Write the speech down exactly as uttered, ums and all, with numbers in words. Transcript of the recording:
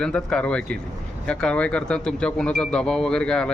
पहिल्यांदाच कारवाई केली. ह्या कारवाई करताना तुमच्या कोणाचा दबाव वगैरे काय आला?